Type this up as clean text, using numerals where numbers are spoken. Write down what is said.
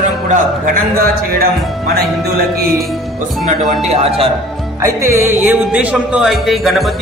కూడా ఘనంగా చేయడం మన హిందువులకి వస్తున్నటువంటి ఆచారం. అయితే ఏ ఉద్దేశంతో అయితే గణపతి